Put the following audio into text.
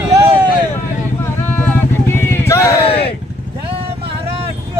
Jai Maharashtra.